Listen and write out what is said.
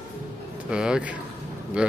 Так.